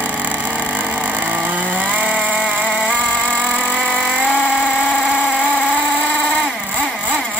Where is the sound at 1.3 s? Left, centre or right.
Right.